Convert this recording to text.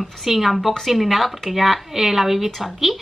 Sin unboxing ni nada porque ya la habéis visto aquí.